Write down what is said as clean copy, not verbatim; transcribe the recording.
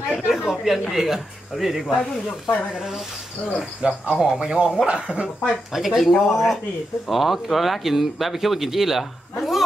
ขอเปลี่ยนดีกว่า เอาดีดีกว่า เดี๋ยวเอาหอมมายังออกหมดอ่ะ ไป มันจะกินอยู่ อ๋อ เวลากินบาร์บีคิวมันกินจี้เหรอ